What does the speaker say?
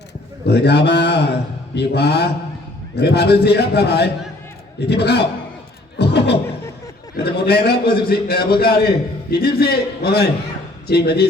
เปิดยาวมาปีกขวา ไม่ผ่านเบอร์4ครับท่าผาย อีกที่เบอร์9โอ้โห จะหมดแรงแล้วเบอร์14เบอร์9นี่อีกที่4ว่าไงชิงไปที่